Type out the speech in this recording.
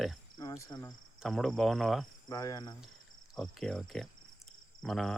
నమస్తే అన్న. తమ్ముడు బాగున్నావా? బాగా అన్న. Okay okay. మన